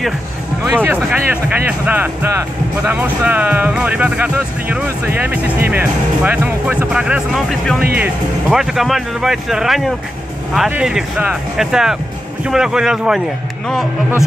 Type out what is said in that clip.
Ну, естественно, конечно, да. Потому что, ну, ребята готовятся, тренируются, я вместе с ними. Поэтому хочется прогресса, но, в принципе, он и есть. Ваша команда называется Running Athletics. Да. Это почему такое название? Ну, потому что